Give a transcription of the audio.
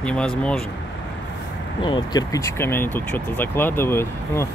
Невозможен. Ну вот кирпичиками они тут что-то закладывают. Ну,